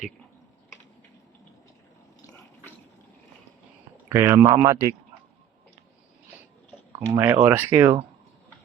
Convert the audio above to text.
Kaya mga kamatik, kung may oras kayo,